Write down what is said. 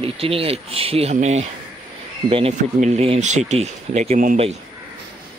इतनी अच्छी हमें बेनिफिट मिल रही है in city like Mumbai.